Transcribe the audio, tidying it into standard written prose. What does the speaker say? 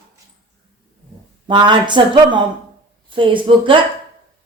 WhatsApp, Facebook.